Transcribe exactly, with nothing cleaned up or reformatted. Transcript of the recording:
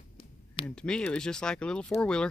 And to me, it was just like a little four-wheeler.